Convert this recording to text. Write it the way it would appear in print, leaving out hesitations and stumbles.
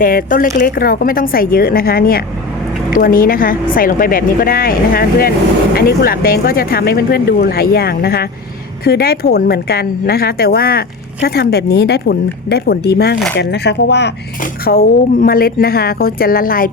แต่ต้นเล็กๆ เราก็ไม่ต้องใส่เยอะนะคะ เนี่ย ตัวนี้นะคะ ใส่ลงไปแบบนี้ก็ได้นะคะ เพื่อนอันนี้กุหลาบแดงก็จะทำให้เพื่อนๆดูหลายอย่างนะคะ คือได้ผลเหมือนกันนะคะ แต่ว่าถ้าทำแบบนี้ได้ผลดีมากเหมือนกันนะคะ เพราะว่าเขาเมล็ดนะคะเขาจะละลาย